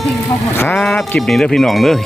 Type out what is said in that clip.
ครับคลิปนี้เด้อพี่น้องเด้อ